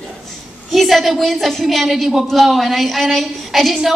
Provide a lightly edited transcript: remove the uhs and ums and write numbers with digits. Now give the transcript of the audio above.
He said the winds of humanity will blow, and I didn't know.